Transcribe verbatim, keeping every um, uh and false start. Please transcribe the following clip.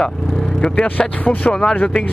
Que eu tenho sete funcionários, eu tenho que